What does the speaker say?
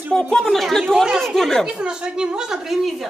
Исполкома нашли георгиевскую ленту. Написано, что одним можно, другим нельзя.